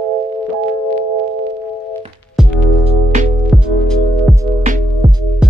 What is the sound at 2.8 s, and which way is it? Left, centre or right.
Music, right.